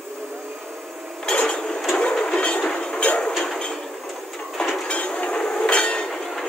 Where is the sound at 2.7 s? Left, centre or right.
Centre.